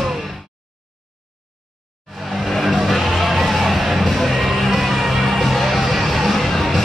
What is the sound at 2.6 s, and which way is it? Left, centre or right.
Music, centre.